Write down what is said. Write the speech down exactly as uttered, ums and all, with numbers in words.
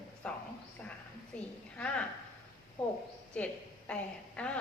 สอง สาม สี่ ห้า หก เจ็ด แปดอ่า